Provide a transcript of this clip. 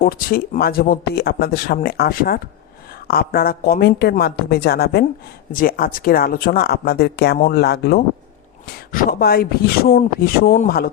করছি মাঝে মধ্যেই আপনাদের সামনে আসার। আপনারা কমেন্টের মাধ্যমে জানাবেন যে আজকের আলোচনা আপনাদের কেমন লাগলো। সবাই ভীষণ ভীষণ ভালো।